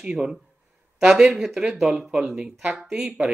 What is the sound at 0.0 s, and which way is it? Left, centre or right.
Speech, right.